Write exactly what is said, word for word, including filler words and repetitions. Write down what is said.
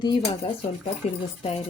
ಇವಾಗ ಸ್ವಲ್ಪ ತಿರುಗಿಸ್ತಾ ಇರಿ.